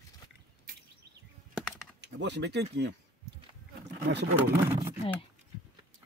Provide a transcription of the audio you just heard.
É bom assim, bem quentinha. Mais saboroso, né? É.